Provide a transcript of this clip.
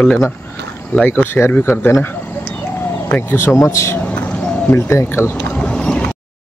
लेना, लाइक और शेयर भी कर देना। Thank you so much, मिलते हैं कल।